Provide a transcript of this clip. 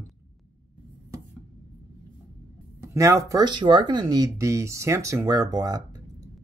Now first you are going to need the Samsung Wearable app.